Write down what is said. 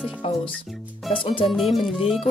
Aus. Das Unternehmen Lego.